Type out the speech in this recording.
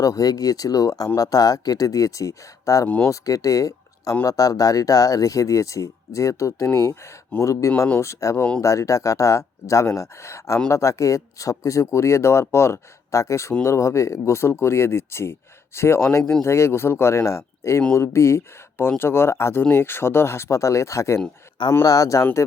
হয়ে গিয়েছিল, আমরা তা কেটে দিয়েছি। তার মোচ কেটে আমরা তার দাড়িটা রেখে দিয়েছি, যেহেতু তিনি মুরব্বী মানুষ এবং দাড়িটা কাটা যাবে না। আমরা তাকে সব কিছু করিয়ে দেওয়ার পর তাকে সুন্দরভাবে গোসল করিয়ে দিচ্ছি। সে অনেক দিন থেকে গোসল করে না। এই মুরব্বী পঞ্চগড় আধুনিক সদর হাসপাতালে থাকেন। আমরা জানতে।